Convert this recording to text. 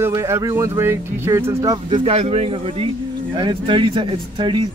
The way, everyone's wearing t-shirts and stuff. This guy's wearing a hoodie, and it's 30. It's 30.